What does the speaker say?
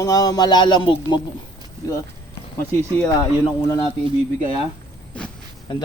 Mga malalamog, masisira, yun ang una natin ibibigay ha.